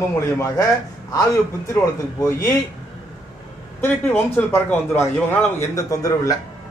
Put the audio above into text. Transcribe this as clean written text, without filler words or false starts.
மூலியமாக ஆவிய பித்திருவலத்துக்கு போய் திருப்பி வம்சல் பறக்க வந்துடுவாங்க. இவங்களால நமக்கு எந்த தொந்தரவும் இல்லை.